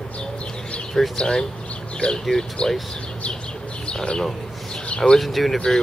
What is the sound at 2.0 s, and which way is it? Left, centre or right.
Speech, left.